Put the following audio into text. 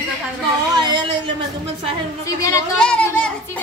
No, a ella le mandé un mensaje en una Si viera todo.